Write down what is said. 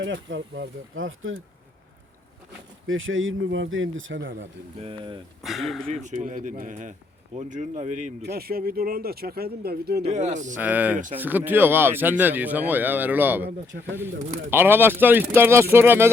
Çeyrek vardı. Kalktı. 5'e 20 vardı, indi sen aradın. Biliyorum biliyorum, söyledin. He. Boncuğunu da vereyim dur. Keşke videolarını da çekeydim de videonu da Yok, göreydim. Sıkıntı yok abi. Sen ne diyorsan o ya Erol abi. Videolarını da çekeydim de göreydim. Arkadaşlar iftardan sonra mezar.